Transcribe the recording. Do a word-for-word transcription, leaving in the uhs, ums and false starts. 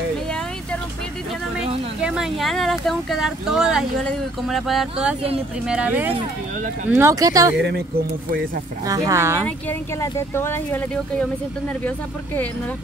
Me llegan a interrumpir diciéndome que mañana las tengo que dar todas. Y yo le digo, ¿y cómo las puedo dar todas si es mi primera vez? No, ¿qué está? Espéreme, ¿cómo fue esa frase? Que mañana quieren que las dé todas y yo les digo que yo me siento nerviosa porque no las